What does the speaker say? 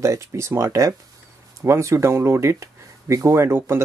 The HP Smart app. Once you download it, we go and open the